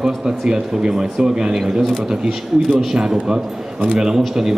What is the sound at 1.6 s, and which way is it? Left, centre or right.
Speech, centre.